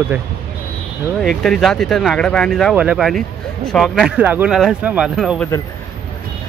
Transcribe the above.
होतंय. हो, एकतरी जा तिथं नागड्या पायाने जा, वल्या पायाने, शॉक नाही लागून आलास ना माझं नाव बदल.